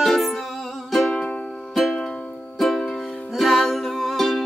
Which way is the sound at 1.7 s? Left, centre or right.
Centre.